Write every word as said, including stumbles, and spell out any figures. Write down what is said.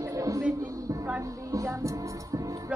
A little bit in round the um.